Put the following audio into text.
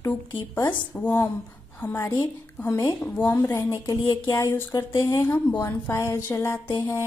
To keep us warm. हमें warm रहने के लिए क्या यूज करते हैं हम? बॉनफायर जलाते हैं।